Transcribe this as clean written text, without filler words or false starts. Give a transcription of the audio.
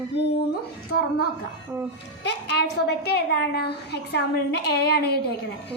മൂന്നും തുറന്നു നോക്കാം. ആൽഫബറ്റ് ഏതാണ്? എക്സാമ്പിളിന് എ ആണ് കിട്ടിയേക്കുന്നത്.